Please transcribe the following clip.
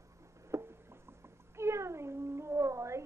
Give me more.